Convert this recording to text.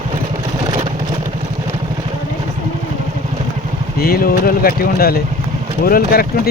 వీళ్ళు ఊరోళ్ళు గట్టిగా ఉండాలి. ఊరోళ్ళు కరెక్ట్ ఉంటే.